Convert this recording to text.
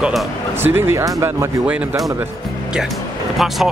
Got that. So you think the armband might be weighing him down a bit? Yeah. The past half